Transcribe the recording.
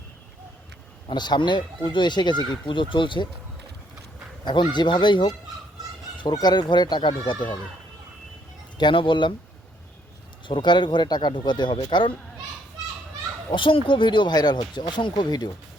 মানে সামনে পুজো এসে গেছে কি পুজো চলছে, এখন যেভাবেই হোক সরকারের ঘরে টাকা ঢোকাতে হবে। কেন বললাম সরকারের ঘরে টাকা ঢোকাতে হবে? কারণ অসংখ্য ভিডিও ভাইরাল হচ্ছে, অসংখ্য ভিডিও।